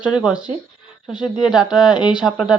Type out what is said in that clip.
করছি। সর্ষে দিয়ে ডাটা, এই শাপলা।